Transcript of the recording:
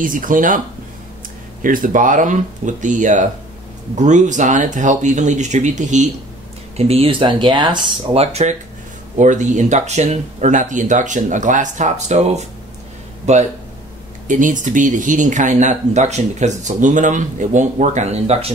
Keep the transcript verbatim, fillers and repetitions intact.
Easy cleanup. Here's the bottom with the uh, grooves on it to help evenly distribute the heat. Can be used on gas, electric, or the induction, or not the induction, a glass top stove. But it needs to be the heating kind, not induction, because it's aluminum. It won't work on an induction.